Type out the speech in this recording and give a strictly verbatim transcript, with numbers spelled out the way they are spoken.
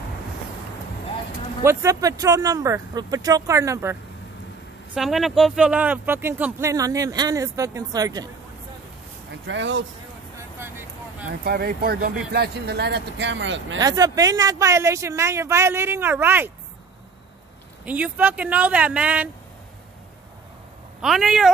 What's the patrol number? Or patrol car number? So I'm gonna go fill out a fucking complaint on him and his fucking sergeant. And Trejos? nine five eight four. Don't be flashing the light at the cameras, man. That's a Bane Act violation, man. You're violating our rights. And you fucking know that, man. Honor your